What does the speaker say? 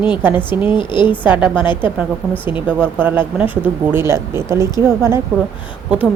এখানে চিনি, এই চাটা বানাইতে আপনার কখনো চিনি ব্যবহার করা লাগবে না, শুধু গুড়ই লাগবে। তাহলে কীভাবে বানায়, পুরো প্রথম।